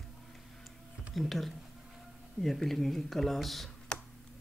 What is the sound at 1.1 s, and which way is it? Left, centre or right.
Speech, centre.